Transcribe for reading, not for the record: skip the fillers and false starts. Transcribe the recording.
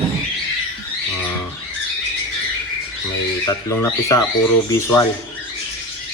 May tatlong napisa, puro visual.